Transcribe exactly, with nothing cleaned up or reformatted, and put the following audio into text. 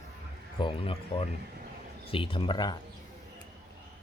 ของนครศรีธรรมราช